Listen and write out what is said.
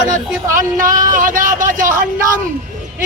আন্না আযাবা জাহান্নাম।